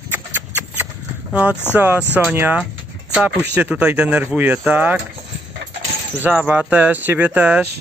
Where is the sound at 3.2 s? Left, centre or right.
Right.